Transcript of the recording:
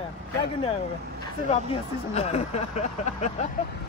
क्या करने आया हूँ मैं? सिर्फ आपकी हंसी सुनने आया हूँ।